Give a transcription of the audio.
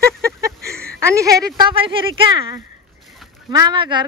अनि फेरि तपाईँ फेरि कहाँ? मामा घर।